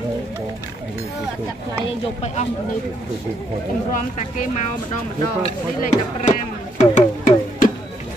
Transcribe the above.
ចាក់ថ្លៃយកไปអស់មនុស្សតម្រាំតាគេមកម្ដងម្ដងនេះលេខ15។